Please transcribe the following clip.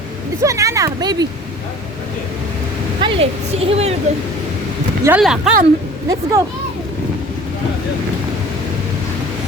This one, Anna, baby. خلي, he will go. يلا, come. Let's go.